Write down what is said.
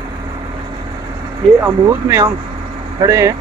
ये अमूद में हम खड़े हैं।